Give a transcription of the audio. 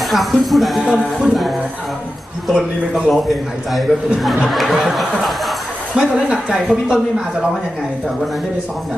อ่ะพูดถึงพี่ต้นพูดถึง แต่พี่ต้นนี่ไม่ต้องร้องเพลงหายใจก็เป็น ไม่ตอนแรกหนักใจเพราะพี่ต้นไม่มาจะร้องกันยังไง แต่วันนั้นได้ไปซ้อมกับ